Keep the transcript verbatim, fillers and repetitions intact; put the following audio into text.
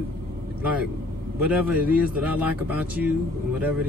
Like, whatever it is that I like about you and whatever it